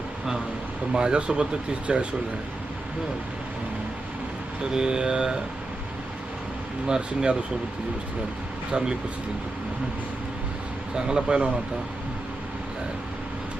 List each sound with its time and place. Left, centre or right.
0.9 s mantra: right
4.7 s mantra: centre
6.8 s mantra: centre
8.7 s mantra: right
10.9 s mantra: centre